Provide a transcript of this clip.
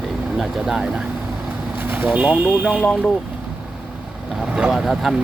น่าจะได้นะ ก็ลองดูน้องลองดู นะครับ แต่ว่าถ้าท่าน